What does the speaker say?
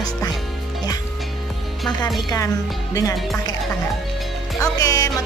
Style ya. Makan ikan dengan pakai tangan. Oke.